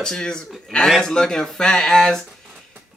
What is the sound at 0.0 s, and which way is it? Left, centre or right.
A man's voice, centre.